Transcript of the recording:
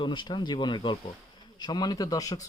অনুষ্ঠান জীবনের গল্প। সম্মানিত দর্শক।